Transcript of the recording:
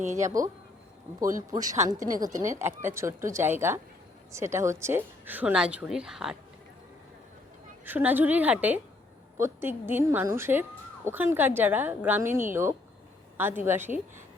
নিয়ে যাব বোলপুর শান্তিনিকেতনের একটা ছোট্ট জায়গা, সেটা হচ্ছে সোনাঝুরির হাট। সোনাঝুরির হাটে প্রত্যেক দিন মানুষের, ওখানকার যারা গ্রামীণ লোক, আদিবাসী,